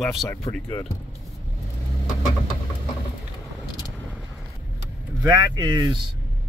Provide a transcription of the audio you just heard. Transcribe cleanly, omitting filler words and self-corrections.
Left side pretty good. That is